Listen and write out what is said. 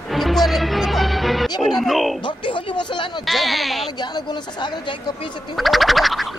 ଏ ବୁଆ ରେ, ଏ ବୁଆ, ଏ ବେଟା, ଧରତି ହଲି ବସଲାନ। ଜୟ ହନୁମାନ ଜ୍ଞାନ ଗୁଣ ସାଗର, ଜୟ କପୀଶ ତିହୁ ଲୋକ।